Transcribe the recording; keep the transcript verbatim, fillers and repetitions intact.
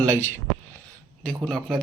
লাগছে। দেখুন আপনাদের।